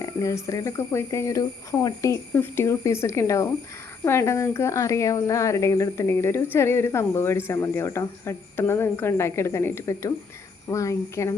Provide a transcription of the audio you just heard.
നഴ്സറിയിലൊക്കെ പോയി കഴിഞ്ഞൊരു 40-50 റുപ്പീസൊക്കെ ഉണ്ടാവും. വേണ്ട, നിങ്ങൾക്ക് അറിയാവുന്ന ആരുടെയെങ്കിലും അടുത്തുണ്ടെങ്കിൽ ഒരു ചെറിയൊരു കമ്പ് മേടിച്ചാൽ മതിയാവും കേട്ടോ. പെട്ടെന്ന് നിങ്ങൾക്ക് ഉണ്ടാക്കിയെടുക്കാനായിട്ട് പറ്റും. വാങ്ങിക്കണം.